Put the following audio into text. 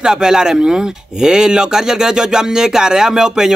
Pe lare. I lok karacel kede coc i kare ame openyo.